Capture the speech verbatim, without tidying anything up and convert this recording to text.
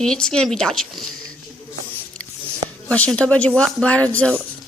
Nic nie widać. Właśnie to będzie bardzo.